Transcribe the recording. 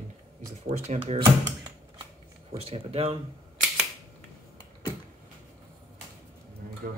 Use the force tamp here. Force tamp it down. And go.